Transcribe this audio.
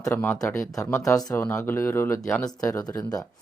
ಮಾತಾಡಿ ಧರ್ಮಶಾಸ್ತ್ರವನ್ನು ಹಗಲು ಇರುಳು ಧ್ಯಾನಿಸ್ತಾ ಇರೋದ್ರಿಂದ.